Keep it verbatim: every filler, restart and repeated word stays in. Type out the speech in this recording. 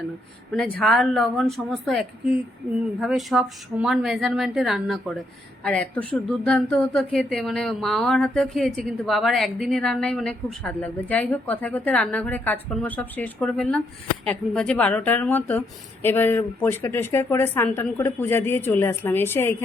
মানে ঝাল লবণ সমস্ত একইভাবে সব সমান মেজারমেন্টে রান্না করে। আর এত দুর্দান্ত হতো খেতে, মানে মামার হাতেও খেয়েছি, কিন্তু বাবার একদিনের রান্নাই মানে খুব স্বাদ লাগতো। যাই হোক, কথায় কথায় রান্নাঘরে কাজকর্ম সব শেষ করে ফেললাম। এখন বাজে বারোটার মতো। এবার পরিষ্কার টরিষ্কার করে স্নান টান করে পূজা দিয়ে চলে আসলাম। এসে এখানে।